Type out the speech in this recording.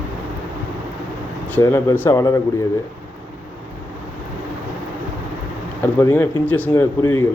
So இதெல்லாம் பெருசாக வளரக்கூடியது. அடுத்து பார்த்திங்கன்னா ஃபின்ச்சஸ்ங்கிற குருவிகள்.